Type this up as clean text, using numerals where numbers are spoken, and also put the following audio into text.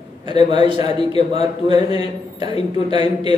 अरे भाई, शादी के बाद तू है ना time to time.